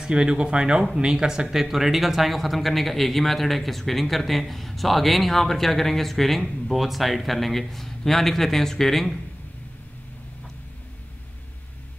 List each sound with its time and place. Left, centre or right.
0.0 s speech: centre